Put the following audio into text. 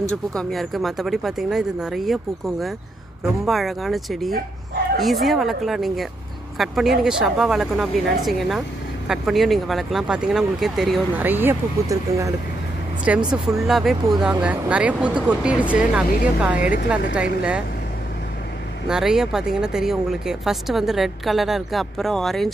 கொஞ்சம் பூ கம்மியாக இருக்குது. மற்றபடி பார்த்தீங்கன்னா இது நிறைய பூக்குங்க. ரொம்ப அழகான செடி. ஈஸியாக வளர்க்கலாம். நீங்கள் கட் பண்ணியும் நீங்கள் ஷ்ரப்பாக வளர்க்கணும் அப்படின்னு நினச்சிங்கன்னா கட் பண்ணியும் நீங்கள் வளர்க்கலாம். பார்த்தீங்கன்னா உங்களுக்கே தெரியும், நிறைய பூ பூத்துருக்குங்க. அது ஸ்டெம்ஸு ஃபுல்லாகவே பூ தாங்க. நிறைய பூத்து கொட்டிடுச்சு. நான் வீடியோ எடுக்கல அந்த டைமில். நிறைய பார்த்தீங்கன்னா தெரியும் உங்களுக்கு. ஃபஸ்ட்டு வந்து ரெட் கலராக இருக்குது, அப்புறம் ஆரஞ்சு.